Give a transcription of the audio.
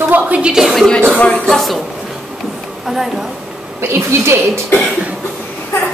So what could you do when you went to Warwick Castle? I don't know. But if you did?